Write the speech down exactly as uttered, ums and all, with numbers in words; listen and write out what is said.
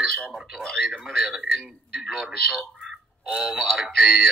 Soo marto oo ciidamadeeda in dib loo dhiso oo ma aragtay.